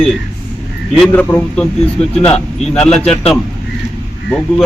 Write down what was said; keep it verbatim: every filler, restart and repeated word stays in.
కేంద్ర ప్రభుత్వం తీసుకొచ్చిన ఈ నల్ల చట్టం బొగ్గు.